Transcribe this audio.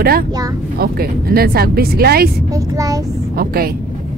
Oder? Ja. Okay. Und dann sag bis gleich. Bis gleich. Okay.